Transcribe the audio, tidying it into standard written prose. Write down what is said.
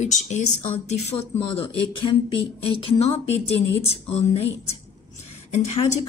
Which is a default model. It cannot be deleted or named. And how to